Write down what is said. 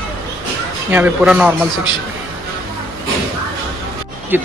यहाँ पे पूरा नॉर्मल सेक्शन।